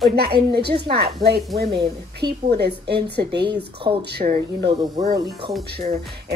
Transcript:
Or not, and just not black women, people that's in today's culture, you know, the worldly culture, and